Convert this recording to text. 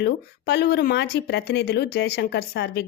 పలువురు మాజీ ప్రతినిధులు జయశంకర్ సార్.